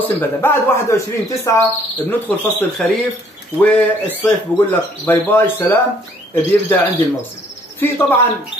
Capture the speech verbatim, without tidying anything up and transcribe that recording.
بدأ. بعد واحد وعشرين تسعة بندخل فصل الخريف، والصيف بقول لك bye bye سلام، بيبدأ عندي الموسم. في طبعا.